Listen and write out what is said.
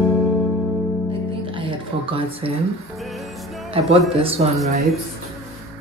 I think I had forgotten. I bought this one, right?